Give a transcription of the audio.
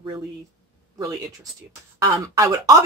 really, really interest you. I would